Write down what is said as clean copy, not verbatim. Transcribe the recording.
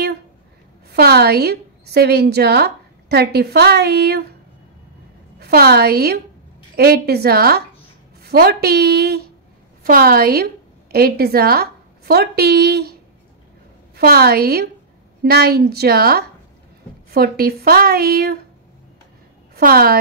5 7 ja 35, 5 8 ja 40, 5 8 ja 40, 5 9 ja 45, 5.